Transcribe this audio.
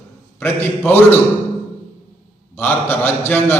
ప్రతి పౌరుడు భారత రాజ్యాంగాన్ని.